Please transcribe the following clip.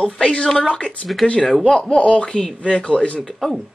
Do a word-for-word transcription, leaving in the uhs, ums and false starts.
Faces on the rockets, because, you know, what, what orky vehicle isn't... Oh.